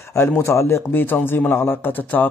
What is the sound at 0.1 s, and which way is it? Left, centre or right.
Speech, left.